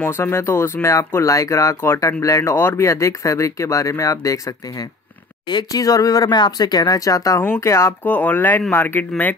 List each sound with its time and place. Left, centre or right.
0.0 s speech: left
5.5 s speech: left
5.8 s speech: left
7.4 s speech: left
8.1 s speech: left